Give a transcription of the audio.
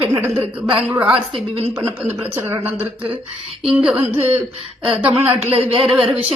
நடந்திருக்கு. Bangalore RCB win பண்ணப்ப இந்த பிரச்சனை நடந்திருக்கு. இங்க வந்து தமிழ்நாட்டுல வேற வேற விஷயம்.